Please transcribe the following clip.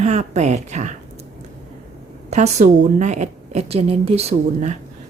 58 ค่ะ ถ้า0นะแอดจะเน้นที่0นะ